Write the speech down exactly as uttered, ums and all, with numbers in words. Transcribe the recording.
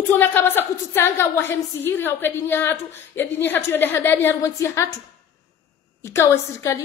Tuna kabasa kututanga wa hemsihiri hauka dini ya hatu ya dini hatu yode hadani harumwensi hatu ikawa serikali.